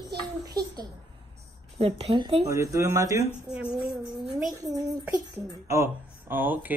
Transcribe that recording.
Painting. You're painting? What are you doing, Matthew? I'm making painting. Oh, okay.